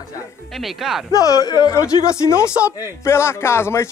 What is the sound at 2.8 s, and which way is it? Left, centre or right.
Speech, left.